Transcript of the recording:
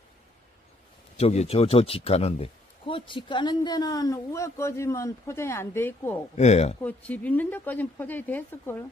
저기, 저 집 가는데. 그 집 가는 데는 위에 꺼지면 포장이 안 돼 있고, 예. 그 집 있는 데 꺼지면 포장이 됐을걸.